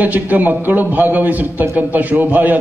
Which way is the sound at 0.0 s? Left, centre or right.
Right.